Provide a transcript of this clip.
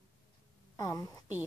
Bead.